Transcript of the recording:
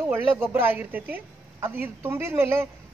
ಒಳ್ಳೆ ಗೊಬ್ಬರ ಆಗಿರ್ತೈತಿ. ಅದು ಇದು ತುಂಬಿದ ಮೇಲೆ.